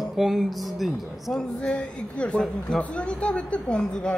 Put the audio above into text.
ポン酢でいいんじゃないですか。ポン酢で行くより先に普通に食べてポン酢が。